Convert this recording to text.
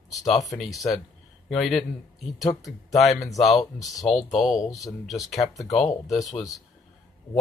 stuff, and he said, you know, he took the diamonds out and sold those and just kept the gold. This was